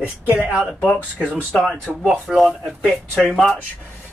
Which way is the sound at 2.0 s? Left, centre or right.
Centre.